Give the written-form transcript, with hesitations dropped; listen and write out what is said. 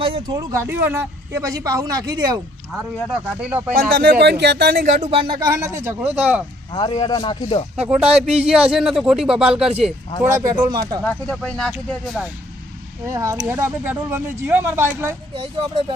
થોડું ગાડ્યું હોય ને એ પછી પાહું નાખી દેવું. હારું હેડો, કાઢી લો પછી. નાખી પણ તમે કોઈને દેજો. કહેતા નહીં, ગાડું બહાર નકા ને તે ઝઘડો થયો. હારું હેડો, નાખી દો. ને ખોટા એ પી ગયા છે ને તો ખોટી બબાલ કરશે થોડા પેટ્રોલ માટે. નાખી દો, પછી નાખી દેજો લાઈ. એ હારું હેડો, આપણે પેટ્રોલ પંપે જઈએ મારા બાઇક લઈ. બેસી જાઓ આપણે.